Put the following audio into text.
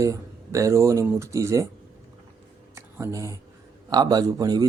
ભૈરવની મૂર્તિ છે અને આ બાજુ પણ એવી.